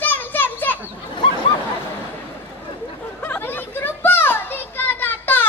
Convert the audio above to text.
Cek, cek, cek. Beli kerupuk di Kedaton.